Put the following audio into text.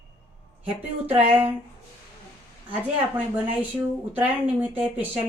Happy Uttarayan. આજે આપણે બનાવીશું ઉત્તરાયણ નિમિત્તે સ્પેશિયલ.